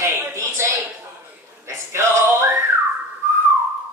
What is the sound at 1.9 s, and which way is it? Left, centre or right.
Male singing, right.